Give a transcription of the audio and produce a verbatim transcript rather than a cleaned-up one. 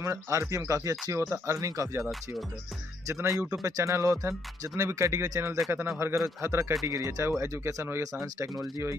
R P M काफ़ी अच्छी होता है, अर्निंग काफ़ी ज़्यादा अच्छी होता है। जितना यूट्यूब पे चैनल होते हैं, जितने भी कैटेगरी चैनल देखा था ना, हर हर तरह कैटेगरी है, चाहे वो एजुकेशन हो, साइंस टेक्नोलॉजी हो।